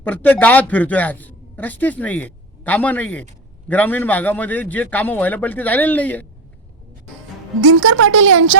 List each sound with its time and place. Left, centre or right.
0.0 s speech: centre
7.6 s a woman's voice: right